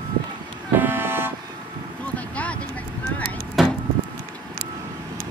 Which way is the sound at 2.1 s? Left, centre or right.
Centre.